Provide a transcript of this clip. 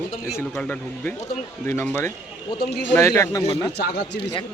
AC লোকালটা ঢুকবে 2 নম্বরে। না, এটা 1 নম্বর না? চা খাচ্ছি।